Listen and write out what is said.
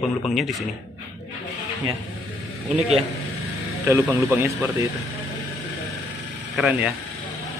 Lubang-lubangnya di sini. Ya, unik ya. Ada lubang-lubangnya seperti itu. Keren ya.